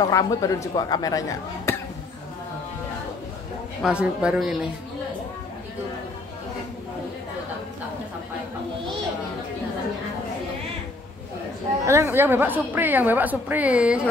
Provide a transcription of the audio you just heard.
Rambut baru juga kameranya. Masih baru ini. Yang Bapak Supri, yang Bapak Supri.